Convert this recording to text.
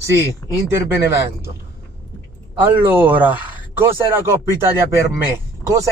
Sì, Inter Benevento. Allora, cos'è la Coppa Italia per me? Cos'è?